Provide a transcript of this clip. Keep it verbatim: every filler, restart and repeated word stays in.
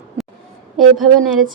এইভাবে নেড়ে।